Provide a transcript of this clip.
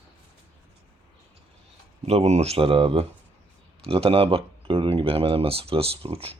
Bu da bunun uçları abi. Zaten abi bak gördüğün gibi hemen hemen 0'a 0 uç.